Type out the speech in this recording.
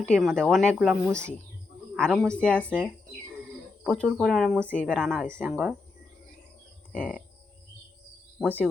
বালতির মধ্যে অনেকগুলা মুসি, আরও মুসি আছে, প্রচুর পরিমাণে মুসি এবার আনা হয়েছে আঙ্গর। মুসি।